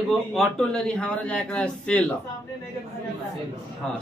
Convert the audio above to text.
एगो ऑटो लेनी हमरा जाए के रहे सेल। हाँ।